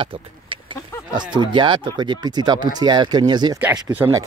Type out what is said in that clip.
Azt tudjátok, hogy egy picit apuci elkönnyezi, esküszöm neked.